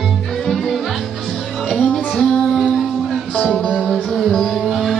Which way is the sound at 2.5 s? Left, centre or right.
Centre.